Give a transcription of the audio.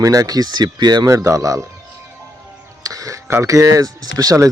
আমি নাকি সিপিএমের দালাল। কালকে স্পেশাল।